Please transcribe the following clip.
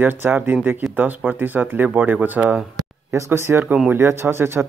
Share 4 दिनदेखि 10% ले बढेको छ। यसको शेयरको मूल्य 636।